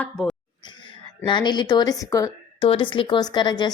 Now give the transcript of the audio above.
ಹಾಕ್ಬೋದು. ನಾನಿಲ್ಲಿ ತೋರಿಸ್ಲಿಕ್ಕೋಸ್ಕರ ಜಸ್ಟ್.